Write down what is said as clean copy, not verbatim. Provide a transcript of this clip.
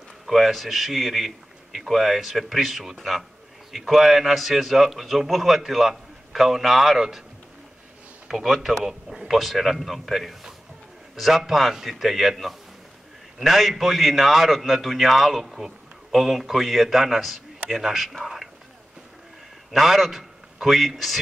Koja se širi i koja je sve prisutna i koja je nas je zaobuhvatila kao narod, pogotovo u posleratnom periodu. Zapamtite jedno, najbolji narod na dunjaluku, ovom koji je danas, je naš narod. Narod koji